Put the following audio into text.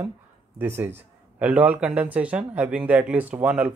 This is aldol condensation having the at least one alpha.